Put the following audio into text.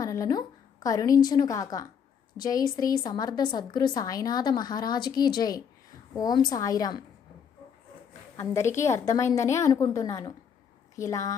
మనలను కరుణించునుగాక. జై శ్రీ సమర్థ సద్గురు సాయినాథ మహారాజుకి జై. ఓం సాయిరామ్. అందరికీ అర్థమైందనే అనుకుంటున్నాను. ఇలా.